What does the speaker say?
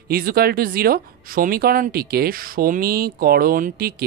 Is equal to 0। সমীকরণটিকে